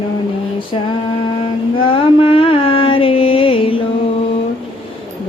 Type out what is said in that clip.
સંગ મારે લોલ.